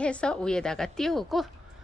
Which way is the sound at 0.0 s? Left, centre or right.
Centre.